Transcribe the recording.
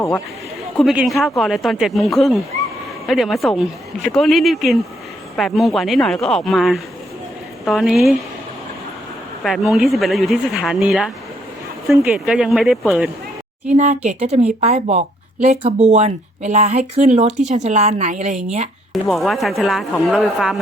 บอกว่า คุณไปกินข้าวก่อนเลยตอน7:30แล้วเดี๋ยวมาส่งแล้วก็รีบๆกิน8 โมงกว่านิดหน่อยแล้วก็ออกมา ตอนนี้8:21เราอยู่ที่สถานีแล้ว ซึ่ง gate ก็ยังไม่ได้เปิด ที่หน้า gate ก็จะมีป้ายบอกเลขขบวน เวลาให้ขึ้นรถที่ชานชาลาไหนอะไรอย่างเงี้ย บอกว่าชานชาลาของรถไฟฟ้า